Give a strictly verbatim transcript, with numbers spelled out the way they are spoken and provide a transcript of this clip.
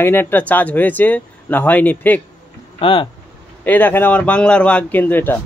ম্যাগনেটটা charge হয়েছে না হয়নি, ফেক। হ্যাঁ, এই দেখেন আমার বাংলার বাঘ কিন্তু এটা।